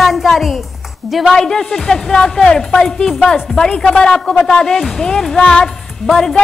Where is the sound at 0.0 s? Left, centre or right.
Centre.